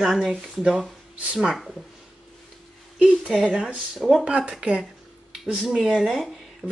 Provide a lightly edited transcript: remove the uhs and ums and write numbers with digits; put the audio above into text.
Ranek do smaku. I teraz łopatkę zmielę.